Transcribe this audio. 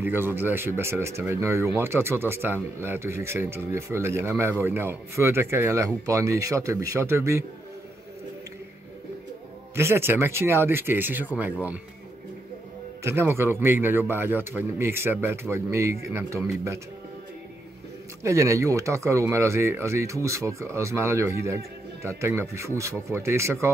Mindig az volt az első, hogy beszereztem egy nagyon jó matracot, aztán lehetőség szerint az ugye föl legyen emelve, hogy ne a földre kelljen lehuppanni, stb. Stb. De ezt egyszer megcsinálod, és kész, és akkor megvan. Tehát nem akarok még nagyobb ágyat, vagy még szebbet, vagy még nem tudom mibbet. Legyen egy jó takaró, mert azért itt 20 fok, az már nagyon hideg. Tehát tegnap is 20 fok volt éjszaka.